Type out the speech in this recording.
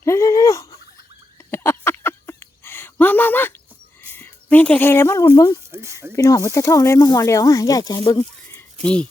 เร็วๆๆ มา มา มา แม่นแท้ๆ แล้วมาลุ้นเบิ่ง พี่น้อง มันตาทองแล่นมาฮอดแล้ว ยายจะให้เบิ่ง นี่